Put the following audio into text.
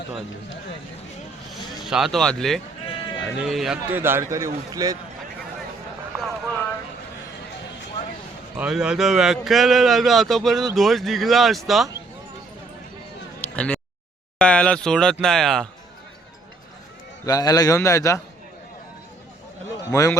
वाजले, 7 वाजले आणि अख्खे धारकरी उठलेत. आणि आता व्याख्यानाला आता आतापर्यंत ध्वज निघला असता आणि याला सोडत नाही. हा गायला घेऊन जायचा मोहीम.